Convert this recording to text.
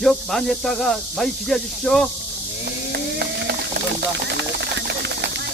기억 많이 했다가 많이 기대해 주십시오. 감사합니다.